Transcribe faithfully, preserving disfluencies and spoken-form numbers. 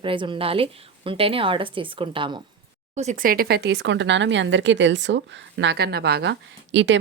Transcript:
Price ఉండాలి, ఉంటేనే orders తీసుకుంటాము. Six eighty five తీసుకుంటున్నాను, మీ అందరికీ తెలుసు నాకన్నా బాగా. ఈ.